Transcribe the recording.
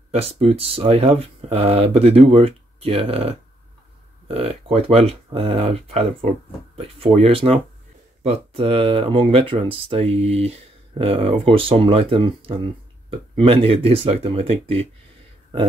Best boots I have, but they do work quite well. I've had them for like 4 years now. But among veterans, they, of course, some like them, but many dislike them. I think the